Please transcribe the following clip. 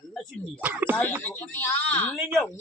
என்ன சொன்னியா? இல்லைங்க.